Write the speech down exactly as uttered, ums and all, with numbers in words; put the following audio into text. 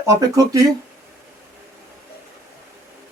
অপেক্ষকটি।